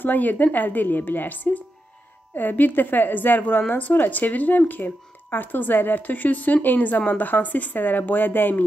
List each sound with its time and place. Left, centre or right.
0.0 s speech: left